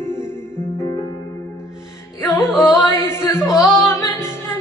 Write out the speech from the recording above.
Your voice is warm and